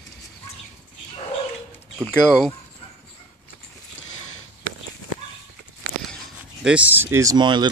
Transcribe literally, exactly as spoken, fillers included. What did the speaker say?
Good girl. This is my little